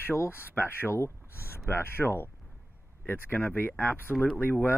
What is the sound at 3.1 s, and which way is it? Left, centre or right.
Speech, left.